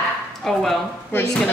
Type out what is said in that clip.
Oh well, we're just going to